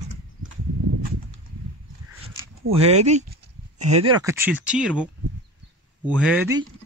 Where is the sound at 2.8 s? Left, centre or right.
Centre.